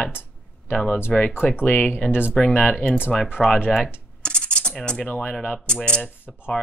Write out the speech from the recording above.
Downloads very quickly, and just bring that into my project. And I'm going to line it up with the part.